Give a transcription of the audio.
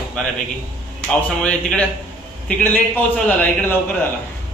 बऱ्यापैकी. पावसामुळे तिकडे तिकडे लेट पाऊस चालू झाला, इकडे लवकर झाला.